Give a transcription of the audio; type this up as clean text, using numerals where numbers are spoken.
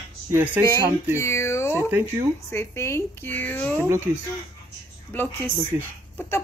Yeah, say something. Thank you. Say thank you. Say thank you. Say blow kiss. Blow kiss. Blow kiss. Put the